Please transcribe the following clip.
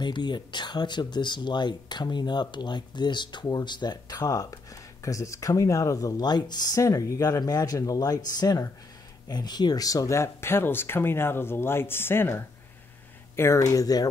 Maybe a touch of this light coming up like this towards that top, because it's coming out of the light center. You got to imagine the light center and here. So that petal's coming out of the light center area there.